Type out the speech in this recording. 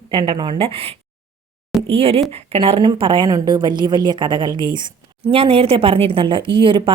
രണ്ടെണ്ണമുണ്ട്. ഈ ഒരു കിണറിനും പറയാനുണ്ട് വലിയ വലിയ കഥകൾ ഗെയ്സ്. ഞാൻ നേരത്തെ പറഞ്ഞിരുന്നല്ലോ ഈ ഒരു